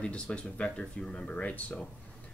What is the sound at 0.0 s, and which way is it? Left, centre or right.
Speech, centre.